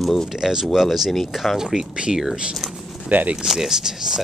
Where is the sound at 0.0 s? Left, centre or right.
Centre.